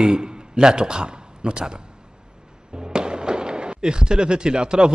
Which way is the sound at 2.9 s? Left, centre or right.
Right.